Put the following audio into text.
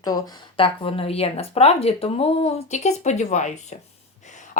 То так воно і є насправді, тому тільки сподіваюся.